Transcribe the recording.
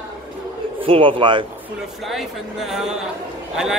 Full of life. Full of life, and I like.